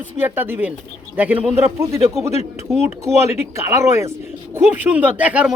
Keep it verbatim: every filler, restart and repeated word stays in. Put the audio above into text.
পেয়ারটা দিবেন। দেখেন বন্ধুরা, প্রতিটা কবুতর ঠুট quality, colour wise খুব সুন্দর দেখার।